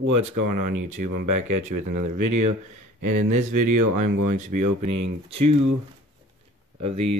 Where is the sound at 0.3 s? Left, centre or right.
Right.